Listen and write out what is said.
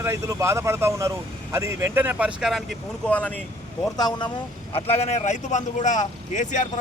రైతులు బాధపడుతూ ఉన్నారు. అది వెంటనే పరిష్కారానికి పూనుకోవాలని కోరుతా ఉన్నాము. అట్లాగనే రైతు బంధు కూడా కేసీఆర్.